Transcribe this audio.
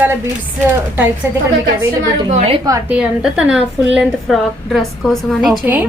Beads types అయితే ఇక్కడ మీకు అవైలబిలిటీ ఉన్నాయి. పార్టీ అంటే తన full length frock dress కోసం అని.